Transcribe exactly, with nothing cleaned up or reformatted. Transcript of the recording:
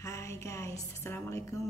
Hi guys, Assalamualaikum.